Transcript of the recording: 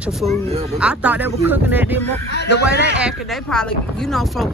Food. I thought they were cooking at them. The way they acted, they probably, you know, folk.